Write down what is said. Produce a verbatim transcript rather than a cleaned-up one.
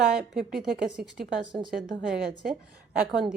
প্রায় ফিফটি থেকে sixty percent সেদ্ধ হয়ে গেছে। এখন।